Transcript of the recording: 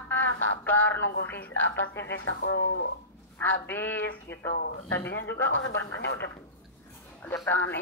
Sabar nunggu visa, apa sih, visaku habis gitu. Tadinya juga aku sebenarnya udah pengen.